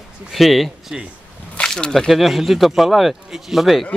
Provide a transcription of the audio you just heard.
Sì? Sì. Perché ne ho sentito parlare, vabbè.